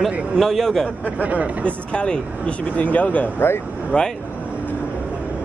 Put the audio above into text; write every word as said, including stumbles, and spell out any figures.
No, no yoga. This is Cali. You should be doing yoga. Right? Right?